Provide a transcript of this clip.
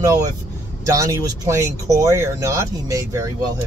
Know if Donnie was playing coy or not. He may very well have.